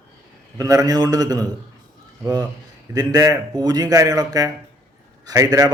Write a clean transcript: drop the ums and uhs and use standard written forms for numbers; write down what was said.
ഇപ്പം നിറഞ്ഞുകൊണ്ട് നിൽക്കുന്നത്. അപ്പോൾ ഇതിന്റെ പൂജയും കാര്യങ്ങളൊക്കെ ഹൈദരാബാദ്.